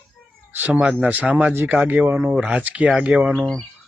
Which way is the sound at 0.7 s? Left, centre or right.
Centre.